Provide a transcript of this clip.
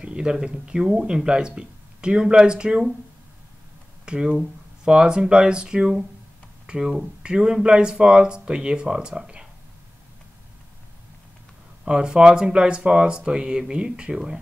P। इधर देखें, Q implies P, true implies true, true, false implies true, true, true implies false, तो ये false आ गया, और false implies false, तो ये भी ट्रू है।